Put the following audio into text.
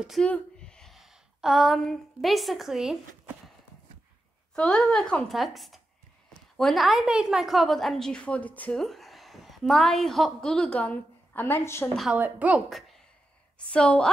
2. Basically, for a little bit of context, when I made my cardboard MG42, my hot glue gun, I mentioned how it broke. So